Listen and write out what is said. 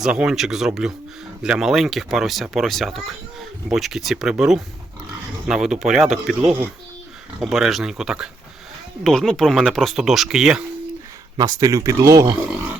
Загончик зроблю для маленьких поросяток. Бочки ці приберу, наведу порядок, підлогу обережненько так. Ну, про мене просто дошки є. Настелю підлогу.